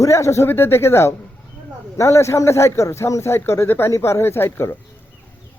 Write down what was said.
ঘুরে আসো, ছবিতে দেখে যাও, নাহলে সামনে সাইড করো, সামনে সাইড করো, যে পানি পার হয়ে সাইড করো।